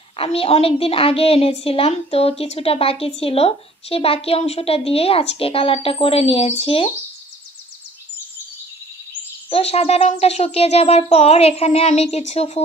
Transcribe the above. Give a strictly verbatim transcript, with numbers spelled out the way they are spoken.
আমি অনেক দিন আগে এনেছিলাম, তো কিছুটা বাকি ছিল, সেই বাকি অংশটা দিয়ে আজকে কালারটা করে নিয়েছি। তো সাদা রংটা শুকিয়ে যাবার পর এখানে আমি কিছু ফুল।